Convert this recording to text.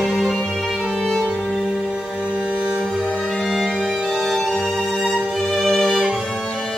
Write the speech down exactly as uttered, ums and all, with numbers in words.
(no speech)